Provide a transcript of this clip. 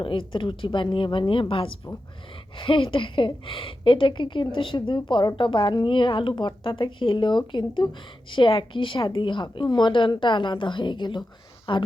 এই তো রুটি বানিয়ে বানিয়ে ভাজবো। এটাকে এটাকে কিন্তু শুধু পরোটা বানিয়ে আলু ভর্তাতে খেলেও কিন্তু সে একই স্বাদই হবে, মডার্নটা আলাদা হয়ে গেল। আর।